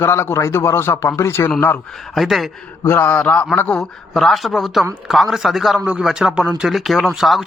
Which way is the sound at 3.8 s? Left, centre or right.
Centre.